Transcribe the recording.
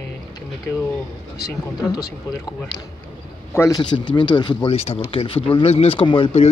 Que me quedo sin contrato, sin poder jugar. ¿Cuál es el sentimiento del futbolista? Porque el fútbol no es como el periodista.